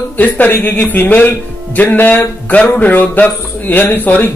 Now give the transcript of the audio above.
इस तरीके की फीमेल जिनने गर्भ निरोधक यानी सॉरी।